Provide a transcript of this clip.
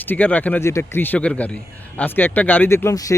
Sticker রাখে না যে এটা কৃষকের গাড়ি। আজকে একটা গাড়ি দেখলাম, সে।